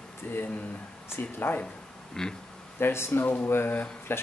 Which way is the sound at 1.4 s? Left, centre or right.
Left.